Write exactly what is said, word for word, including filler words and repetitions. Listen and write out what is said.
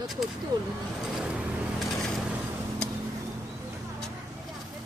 കൊത്തുള്ളൂ.